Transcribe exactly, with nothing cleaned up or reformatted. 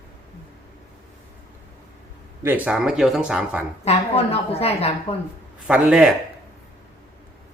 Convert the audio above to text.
เลขสามมาเกี่ยวทั้งสามฝัน สามคนเนาะผู้ชายสามคน ฝันแรก